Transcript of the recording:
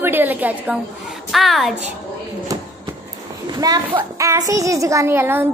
Video लेके आ चुका हूँ। आज मैं आपको ऐसी चीज़ दिखाने वाला हूँ।